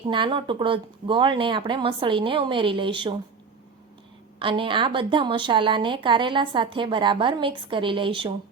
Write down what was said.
નાનો ટુકડો ગોળને આપણે મસળીને ઉમેરી લઈશું અને આ બધા મસાલાને કારેલા સાથે બરાબર મિક્સ કરી લઈશું.